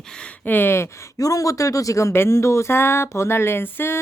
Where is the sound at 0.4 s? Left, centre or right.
Left.